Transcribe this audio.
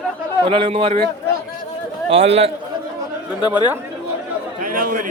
ഒരാളെ ഒന്ന് മാറി. ആളിനെ ഇതെന്താ പറയാ?